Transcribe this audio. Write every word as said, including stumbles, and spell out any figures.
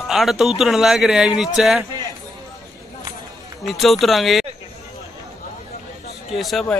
आड़ तो उतरन लाग रहे हैं नीचे, नीचे उतरांगे। कैसा भाई।